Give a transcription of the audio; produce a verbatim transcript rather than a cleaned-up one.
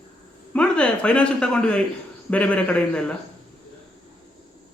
ಮಾಡಿದೆ, ಫೈನಾನ್ಸಿಗೆ ತಗೊಂಡ್ವಿ ಬೇರೆ ಬೇರೆ ಕಡೆಯಿಂದ ಎಲ್ಲ.